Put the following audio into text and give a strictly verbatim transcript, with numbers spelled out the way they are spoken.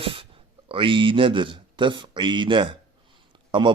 Tef'inedir. Tef'ine. Ama